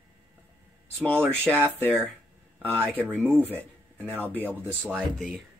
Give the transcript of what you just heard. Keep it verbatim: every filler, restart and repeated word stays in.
Smaller shaft there, uh, I can remove it, and then I'll be able to slide the